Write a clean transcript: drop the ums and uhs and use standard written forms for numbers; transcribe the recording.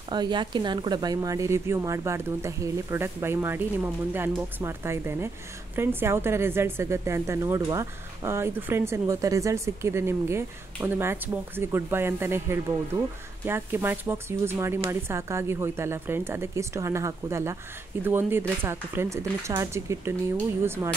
ಯಾಕೆ ನಾನು ಕೂಡ ಬೈ ಮಾಡಿ ರಿವ್ಯೂ ಮಾಡಬಾರ್ದು ಅಂತ ಹೇಳಿ ಪ್ರಾಡಕ್ಟ್ ಬೈ ಮಾಡಿ ನಿಮ್ಮ ಮುಂದೆ ಅನ್ಬಾಕ್ಸ್ ಮಾಡ್ತಾ ಇದ್ದೇನೆ. ಫ್ರೆಂಡ್ಸ್, ಯಾವ ಥರ ರಿಸಲ್ಟ್ ಸಿಗುತ್ತೆ ಅಂತ ನೋಡುವ. ಇದು ಫ್ರೆಂಡ್ಸ್ ಏನು ಗೊತ್ತಾ, ರಿಸಲ್ಟ್ ಸಿಕ್ಕಿದೆ ನಿಮಗೆ ಒಂದು ಮ್ಯಾಚ್ ಬಾಕ್ಸ್ಗೆ ಗುಡ್ ಬೈ ಅಂತಲೇ ಹೇಳ್ಬೋದು. ಯಾಕೆ match box use ಮಾಡಿ ಮಾಡಿ ಸಾಕಾಗಿ ಹೋಯ್ತಲ್ಲ ಫ್ರೆಂಡ್ಸ್, ಅದಕ್ಕೆ ಎಷ್ಟು ಹಣ ಹಾಕುವುದಲ್ಲ, ಇದು ಒಂದಿದ್ರೆ ಸಾಕು ಫ್ರೆಂಡ್ಸ್. ಇದನ್ನು ಚಾರ್ಜಿಗಿಟ್ಟು ನೀವು ಯೂಸ್ ಮಾಡಿ.